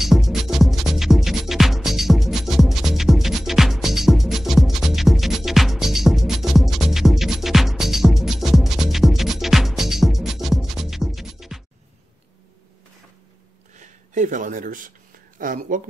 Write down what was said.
Hey fellow knitters, welcome.